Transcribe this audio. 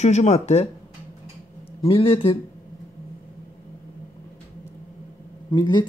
Üçüncü madde, milletin